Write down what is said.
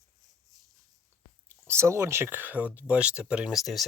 Салончик, от бачите, перемістився.